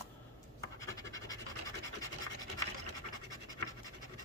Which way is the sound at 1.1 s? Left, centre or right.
Centre.